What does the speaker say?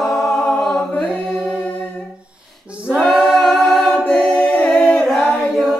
Забираю.